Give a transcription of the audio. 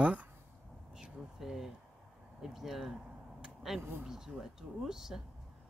Je vous fais, eh bien, un gros bisou à tous.